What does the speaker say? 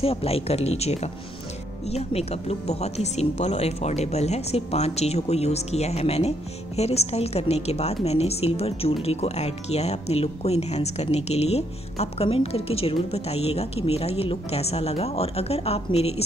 Apply कर लीजिएगा। यह मेकअप लुक बहुत ही सिंपल और अफोर्डेबल है। सिर्फ 5 चीज़ों को यूज़ किया है मैंने। हेयर स्टाइल करने के बाद मैंने सिल्वर ज्वेलरी को ऐड किया है अपने लुक को इन्हेंस करने के लिए। आप कमेंट करके ज़रूर बताइएगा कि मेरा ये लुक कैसा लगा और अगर आप मेरे इस